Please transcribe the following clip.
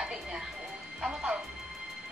Adiknya. Kamu tahu?